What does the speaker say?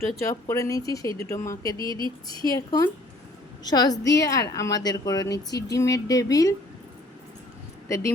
দুটো চপ করে নিয়েছি, সেই দুটো মাকে দিয়ে দিচ্ছি এখন সস দিয়ে। আর আমাদের করে নিচ্ছি ডিমের ডেবিল। তা ডিম।